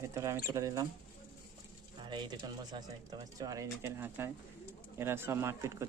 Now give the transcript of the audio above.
ভেতরে আমি তুলে দিলাম। আর এই দুজন বসে আছে দেখতে পাচ্ছ। আর এইদিকে হাতায় এরা সব মারপিট করছে।